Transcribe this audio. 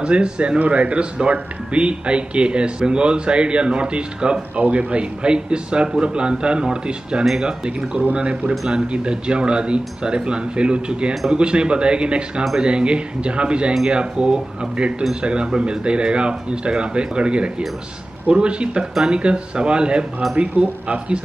से senoriders.biks, Bengal side या north east कब आओगे भाई? भाई इस साल पूरा प्लान था नॉर्थ ईस्ट जाने का, लेकिन कोरोना ने पूरे प्लान की धज्जियां उड़ा दी, सारे प्लान फेल हो चुके हैं। अभी कुछ नहीं पता है कि नेक्स्ट कहाँ पे जाएंगे। जहाँ भी जाएंगे आपको अपडेट तो इंस्टाग्राम पर मिलता ही रहेगा, आप इंस्टाग्राम पे पकड़ के रखिए बस। उर्वशी तख्तानी का सवाल है, भाभी को आपकी।